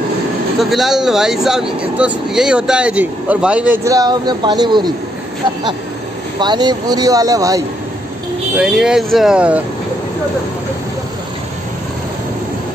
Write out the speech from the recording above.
तो फिलहाल भाई साहब तो यही होता है जी। और भाई बेच रहा है अपने पानी पूरी पानी पूरी वाले भाई। तो एनीवेज।